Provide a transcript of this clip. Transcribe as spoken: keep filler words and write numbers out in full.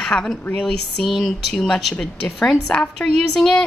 Haven't really seen too much of a difference after using it.